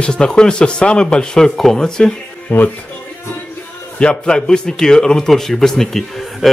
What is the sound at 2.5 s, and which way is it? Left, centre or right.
Speech, left.